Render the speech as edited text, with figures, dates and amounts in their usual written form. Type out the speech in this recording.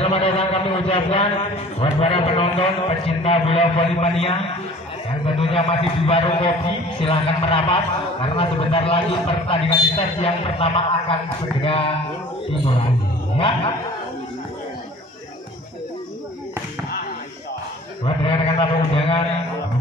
Selamat datang kami ucapkan buat para penonton pecinta bola voli mania yang tentunya masih di warung kopi, silahkan merapat karena sebentar lagi pertandingan set yang pertama akan segera dimulai ya. Buat rekan-rekan tamu undangan.